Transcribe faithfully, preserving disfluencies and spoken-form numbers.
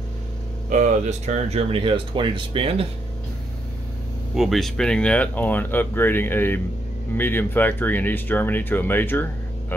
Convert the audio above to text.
Uh, this turn, Germany has twenty to spend. We'll be spending that on upgrading a medium factory in East Germany to a major.